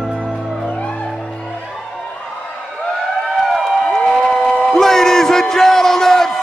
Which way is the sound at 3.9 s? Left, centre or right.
Centre.